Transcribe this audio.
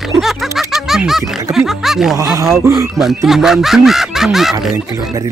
Kita tangkap yuk. Wow, mantul-mantul. Ada yang keluar dari